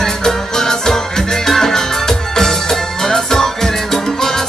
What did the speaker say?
Un corazón que te ama. Yo tengo un corazón queriendo un corazón.